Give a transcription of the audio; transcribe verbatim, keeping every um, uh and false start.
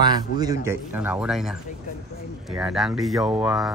Quý cô chú anh chị đang đậu ở đây nè, thì đang đi vô.